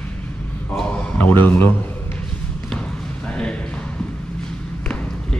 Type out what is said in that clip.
Đầu đường luôn.